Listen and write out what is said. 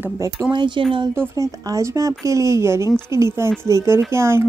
Welcome back to my channel. तो friends, आज मैं आपके लिए इयररिंग्स की डिज़ाइंस लेकर के आई हूँ।